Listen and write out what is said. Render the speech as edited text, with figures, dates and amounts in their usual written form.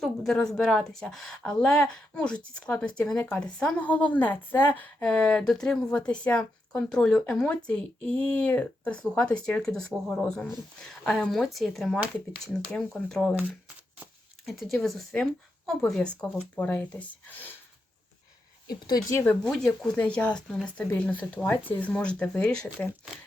Буде розбиратися, але можуть ці складності виникати. Саме головне — це дотримуватися контролю емоцій і прислухатись тільки до свого розуму, а емоції тримати під чітким контролем. І тоді ви з усім обов'язково впораєтесь. І тоді ви будь-яку неясну, нестабільну ситуацію зможете вирішити.